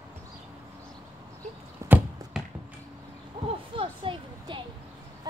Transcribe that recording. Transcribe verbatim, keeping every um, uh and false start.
Oh, first save of the day.